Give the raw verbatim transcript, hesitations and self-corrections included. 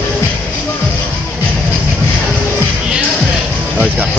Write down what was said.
Oh, he's got.